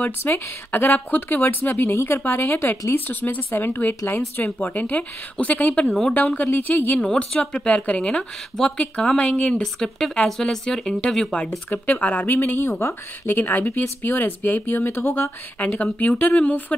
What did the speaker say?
Words में। अगर आप खुद के वर्ड्स में अभी नहीं कर पा रहे हैं तो एटलीस्ट उसमें से 7 to 8 lines जो इंपॉर्टेंट है उसे कहीं पर नोट डाउन कर लीजिए। ये नोट्स जो आप प्रिपेयर करेंगे ना वो आपके काम आएंगे in descriptive as well as your interview part. Descriptive RRB में नहीं होगा लेकिन IBPS PO और SBI PO में तो होगा। एंड कंप्यूटर में मूव।